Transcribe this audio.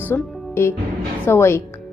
1, 1.25.